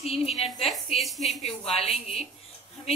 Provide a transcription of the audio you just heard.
3 minute तक तेज flame पे उबालेंगे। हमें।